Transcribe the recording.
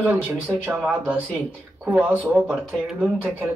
Qalin jabisay jaamacaddaasi, kuwaas oo bartay culuumta kala.